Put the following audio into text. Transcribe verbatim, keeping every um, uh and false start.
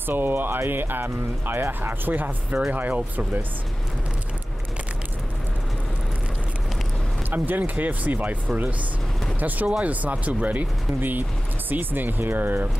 So I am, I actually have very high hopes for this. I'm getting K F C vibe for this. Texture-wise, it's not too bready. The seasoning here